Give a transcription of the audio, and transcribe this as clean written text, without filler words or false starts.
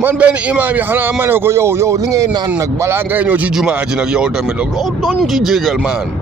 Man benn imaam yi xanaa ma ne ko yow li ngay naan nag balaa ngay ñëw ci jumaa ji nag, yow tamit nag doo ñu ci jégal maan.